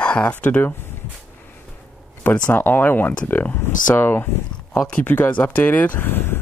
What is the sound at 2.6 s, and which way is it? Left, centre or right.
Speech, left.